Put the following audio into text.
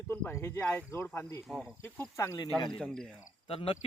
इथून हे जे आहे जोड फांदी, हो. ही खूप चांगली निघाली. चांगली चांगली आहे. तर नक्की.